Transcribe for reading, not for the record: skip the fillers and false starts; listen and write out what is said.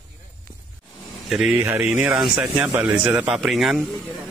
Jadi hari ini ransitnya Balai Wisata Papringan.